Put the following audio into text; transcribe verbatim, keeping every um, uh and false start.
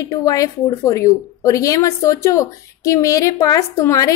To buy food for you. और ये मत सोचो कि मेरे पास तुम्हारे।